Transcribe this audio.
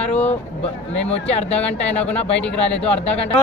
మేము వచ్చి అర్ధ గంట అయినా కూడా బయటికి రాలేదు. అర్ధ గంట.